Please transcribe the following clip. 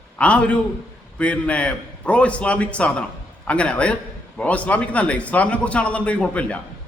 ആ ഒരു പിന്നെ പ്രോ ഇസ്ലാമിക് സാധനം അങ്ങനെ, അതായത് പ്രോ ഇസ്ലാമിക് എന്നല്ല, ഇസ്ലാമിനെ കുറിച്ചാണെന്നുണ്ടെങ്കിൽ കുഴപ്പമില്ല.